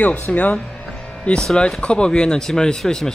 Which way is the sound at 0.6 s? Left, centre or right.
Centre.